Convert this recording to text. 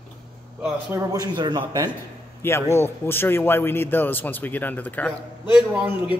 Sway bar bushings that are not bent. Yeah, we'll show you why we need those once we get under the car. Yeah. Later on, it'll get